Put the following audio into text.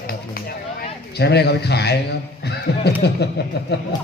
ใช้ไม่ได้ก็เอาไปขายนะครับ